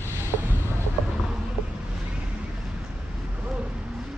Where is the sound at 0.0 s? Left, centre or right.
Right.